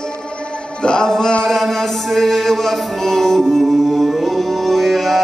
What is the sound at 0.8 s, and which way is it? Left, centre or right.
Music, centre.